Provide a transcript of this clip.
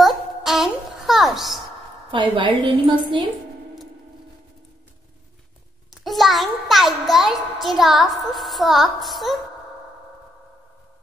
Goat and horse. Five wild animals name. Lion, tiger, giraffe, fox.